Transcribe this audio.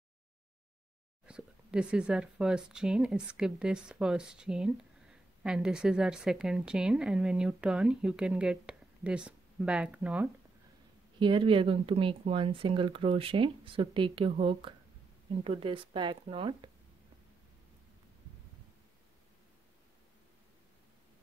So this is our first chain, skip this first chain, and this is our second chain, and when you turn you can get this back knot. Here we are going to make one single crochet, so take your hook into this back knot.